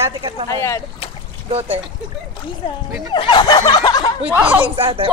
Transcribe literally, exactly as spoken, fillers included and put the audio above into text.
Ate Kat naman. Ayan. Go, te. With, with feelings, ate.